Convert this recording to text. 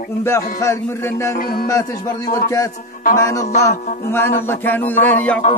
ومباح الخارق من رنان ومن ما تجبر ذي وركات. مان الله ومان الله كانوا ذراري يعقوب.